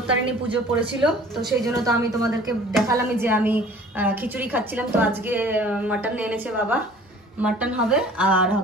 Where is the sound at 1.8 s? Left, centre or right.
Centre.